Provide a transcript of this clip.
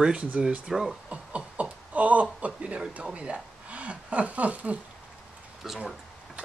In his throat. Oh, you never told me that. Doesn't work.